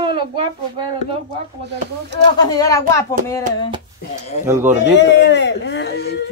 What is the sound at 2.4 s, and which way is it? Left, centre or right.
Speech, centre.